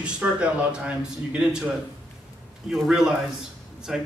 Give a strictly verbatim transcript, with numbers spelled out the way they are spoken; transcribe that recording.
You start that a lot of times and you get into it, you'll realize it's like.